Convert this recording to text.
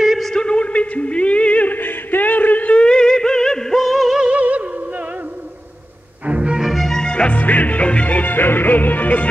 Lebst du nun mit mir der Liebe Wonnen? Das will doch die gute Ruhe.